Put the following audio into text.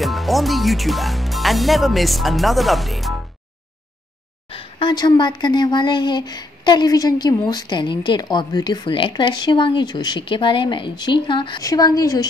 On the YouTube app and never miss another update. आज हम बात करने वाले हैं टेलीविज़न की मोस्ट टैलेंटेड और ब्यूटीफुल एक्ट्रेस शिवांगी जोशी के बारे में। जी हाँ, शिवांगी जोशी।